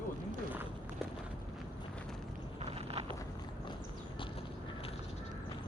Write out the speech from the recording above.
어딘데?